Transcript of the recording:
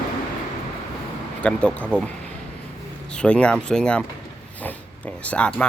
กันตกครับผม สวยงามสวยงาม สะอาดมาก